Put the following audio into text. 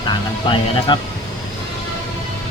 ต่างกันไปนะครับ